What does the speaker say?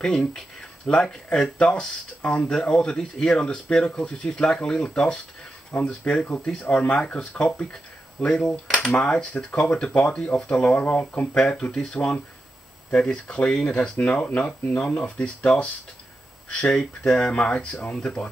Pink, like a dust on the, also this here on the spiracles, you see it's like a little dust on the spiracle. These are microscopic little mites that cover the body of the larva compared to this one that is clean. It has none of this dust shaped mites on the body.